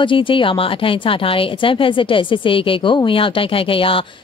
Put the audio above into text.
ကြီးကျေးရွာမှာအထိုင်ချထားတဲ့အကြမ်းဖက်စစ်တပ်စစ်ဆေးရေးဂိတ်ကိုဝင်ရောက်တိုက်ခိုက်ခဲ့ရာ။